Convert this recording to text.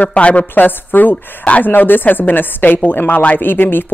Fiber Plus Fruit. I know this has been a staple in my life even before.